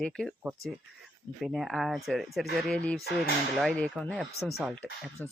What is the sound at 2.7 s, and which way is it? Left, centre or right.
Speech, centre.